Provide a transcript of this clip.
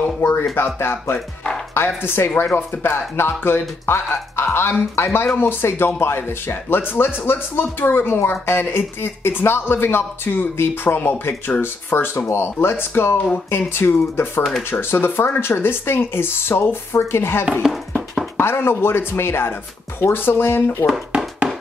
Don't worry about that, but I have to say right off the bat, not good. I might almost say don't buy this yet. Let's look through it more, and it's not living up to the promo pictures, first of all. Let's go into the furniture. So the furniture, this thing is so freaking heavy. I don't know what it's made out of. Porcelain or...